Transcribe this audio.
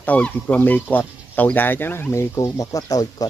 តូចពីព្រោះមេគាត់តូចដែរអញ្ចឹងណាមេគោរបស់គាត់តូចគាត់។